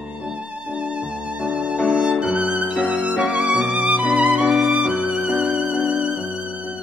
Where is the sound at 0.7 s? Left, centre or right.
Right.